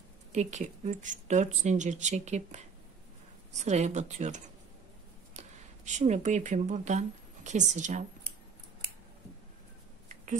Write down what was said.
2, 3, 4 zincir çekip sıraya batıyorum. Şimdi bu ipimi buradan keseceğim. Düz.